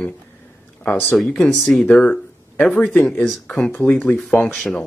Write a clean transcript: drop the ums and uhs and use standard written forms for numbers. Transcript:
So you can see there, everything is completely functional.